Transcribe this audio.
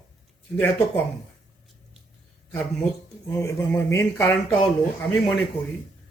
কিন্তু এত কম নয়। তার মেন কারণটা হলো, আমি মনে করি।